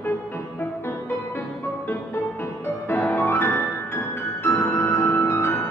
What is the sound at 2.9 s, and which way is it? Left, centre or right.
Music, left.